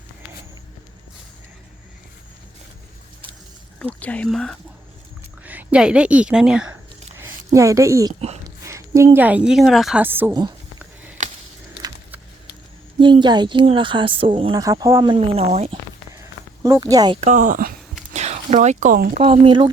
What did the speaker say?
ลูกใหญ่มาก ใหญ่ได้อีกนะเนี่ย ใหญ่ได้อีก ยิ่งใหญ่ยิ่งราคาสูง ยิ่งใหญ่ยิ่งราคาสูงนะคะ เพราะว่ามันมีน้อย ลูกใหญ่ก็100กล่องก็มีลูก